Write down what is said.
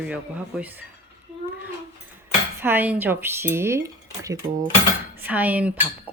하고 있어요. 4인 접시 그리고 4인 밥.